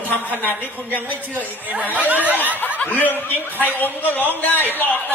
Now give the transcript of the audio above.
ทำขนาดนี้คุณยังไม่เชื่ออีกไอ้นะ เรื่องจริงใครอมก็ร้องได้ หลอก